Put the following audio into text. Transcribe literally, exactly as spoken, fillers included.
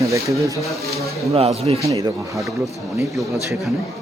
দেখতে পেয়েছো, তোমরা আসবে এখানে। এই দেখো হাটগুলো, অনেক লোক আছে এখানে।